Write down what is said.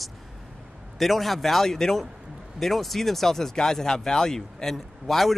They don't have value. They don't see themselves as guys that have value. And why would